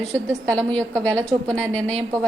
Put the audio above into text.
పరిశుద్ధ స్థలము యొక్క వెల చొప్పున నిర్ణయింప.